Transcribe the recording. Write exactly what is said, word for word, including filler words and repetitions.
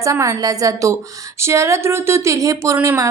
मानला जातो. शरद ऋतूतील ही पौर्णिमा.